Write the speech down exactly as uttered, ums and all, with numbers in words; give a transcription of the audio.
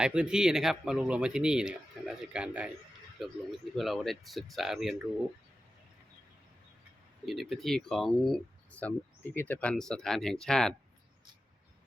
ายพื้นที่นะครับ มารวมๆไว้ที่นี่นะครับทางราชการได้รวบรวมไว้ที่เพื่อเราได้ศึกษาเรียนรู้ อยู่ในพื้นที่ของสำพิพิธภัณฑ์สถานแห่งชาติ